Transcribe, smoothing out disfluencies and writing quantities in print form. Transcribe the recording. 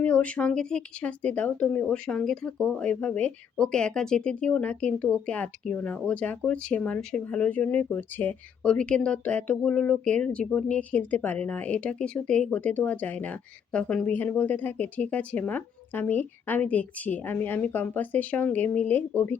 ওর সঙ্গে থেকে শাস্তি দাও, তুমি ওর সঙ্গে থাকো, এভাবে ওকে একা যেতে দিও না, কিন্তু ওকে আটকিও না। ও যা করছে মানুষের ভালোর জন্যই করছে। অভিকেন দত্ত এতগুলো লোকের জীবন নিয়ে খেলতে পারে না, এটা কিছুতেই হতে দেওয়া যায় না। তখন বিহান বলতে থাকে, ঠিক আছে মা, আমি আমি দেখছি, আমি আমি কম্পাসের সঙ্গে মিলে।